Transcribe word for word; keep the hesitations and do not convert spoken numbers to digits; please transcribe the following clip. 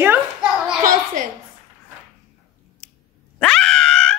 You? Colson's. Ah!